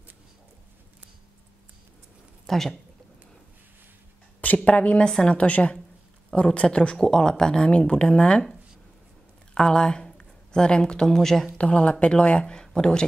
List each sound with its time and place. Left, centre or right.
2.4 s a woman's voice: centre
4.6 s speech: left
9.5 s speech: centre
11.5 s speech: left